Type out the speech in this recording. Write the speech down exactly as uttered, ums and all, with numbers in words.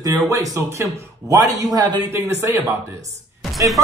Their way. So Kim, why do you have anything to say about this? And